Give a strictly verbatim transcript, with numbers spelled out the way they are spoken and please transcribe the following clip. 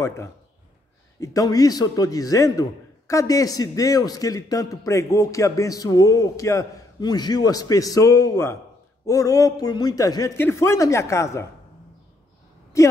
Porta. Então isso eu estou dizendo, cadê esse Deus que ele tanto pregou, que abençoou, que ungiu as pessoas, orou por muita gente, que ele foi na minha casa. Tinha